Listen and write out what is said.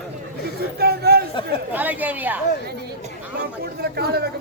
இது சுத்தம் வேஸ்ட். கலைதேவியா? நான் கூட்டத்துல காலை வைக்க.